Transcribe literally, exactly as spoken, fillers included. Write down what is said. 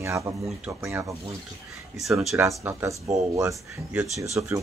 Apanhava muito, apanhava muito. E se eu não tirasse notas boas, e eu, tinha, eu sofri um